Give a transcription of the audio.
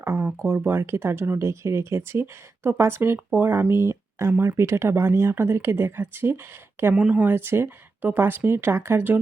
করবো আর কি, তার জন্য ডেকে রেখেছি। তো 5 মিনিট পর আমি আমার পিঠাটা বানিয়ে আপনাদেরকে দেখাচ্ছি কেমন হয়েছে। তো 5 মিনিট রাখার জন্য।